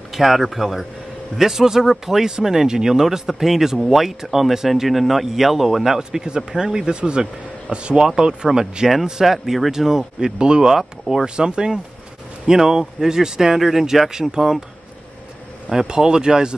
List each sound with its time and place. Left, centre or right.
0.1 s speech: centre
5.9 s speech: centre
10.4 s speech: right
10.7 s speech: centre
11.2 s speech: right
15.7 s speech: centre